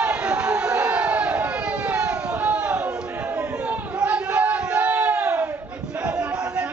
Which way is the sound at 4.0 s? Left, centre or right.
Centre.